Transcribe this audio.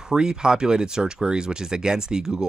Pre-populated search queries, which is against the Google